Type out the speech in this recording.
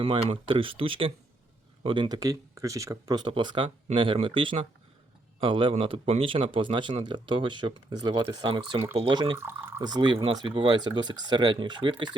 Ми маємо три штучки. Один такий, кришечка просто пласка, не герметична, але вона тут помічена, позначена для того, щоб зливати саме в цьому положенні. Злив у нас відбувається досить середньої швидкості.